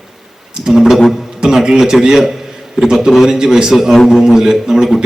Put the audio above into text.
ഇപ്പം നാട്ടിലുള്ള ചെറിയ ഒരു 10-15 വയസ്സ് ആകുമ്പോൾ മുതൽ നമ്മുടെ കുട്ടി.